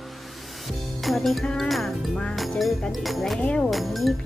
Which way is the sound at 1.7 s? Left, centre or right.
Centre.